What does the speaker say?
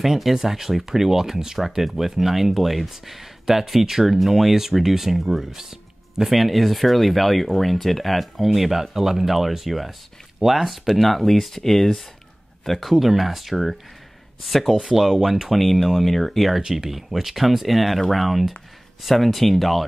Fan is actually pretty well constructed with 9 blades that feature noise reducing grooves. The fan is fairly value oriented at only about $11 US. Last but not least is the Cooler Master SickleFlow 120mm ARGB, which comes in at around $17.